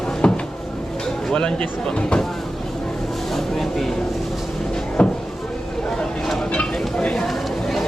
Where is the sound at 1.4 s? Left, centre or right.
Left.